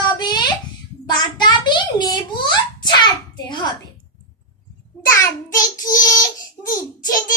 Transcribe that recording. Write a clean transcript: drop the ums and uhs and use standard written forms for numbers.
তবে বাতাবি নেবু ছাড়তে হবে। দাঁত দেখিয়ে দিচ্ছে।